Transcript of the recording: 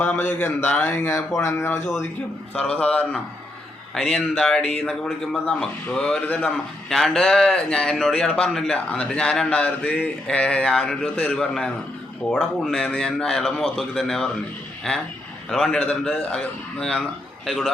നമ്മൾ ചോദിക്കും എന്താണ് ഇങ്ങനെ പോണതെന്ന് നമ്മൾ ചോദിക്കും സർവ്വസാധാരണം. അതിന് എന്താടി എന്നൊക്കെ വിളിക്കുമ്പോൾ നമുക്ക് ഒരു ഇതല്ല. ഞാൻ എന്നോട് ഇയാൾ പറഞ്ഞില്ല. എന്നിട്ട് ഞാൻ 2000 ഞാനൊരു തെറി പറഞ്ഞായിരുന്നു, പോടെ കുണ്ണേന്ന് ഞാൻ അയാളെ മുഖത്ത് നോക്കി തന്നെ പറഞ്ഞു. അയാൾ വണ്ടി എടുത്തിട്ടുണ്ട് ഞാൻ ആയിക്കോട്ടെ.